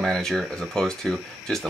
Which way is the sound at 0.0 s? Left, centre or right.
Centre.